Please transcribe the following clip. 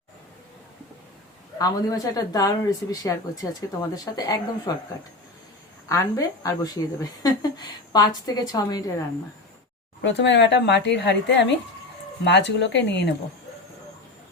আমুদি মাছের একটা দারুণ রেসিপি শেয়ার করছি আজকে তোমাদের সাথে, একদম শর্টকাট। আনবে আর বসিয়ে দেবে, 5 থেকে 6 মিনিটের রান্না। প্রথমে একটা মাটির হাঁড়িতে আমি মাছগুলোকে নিয়ে নেব।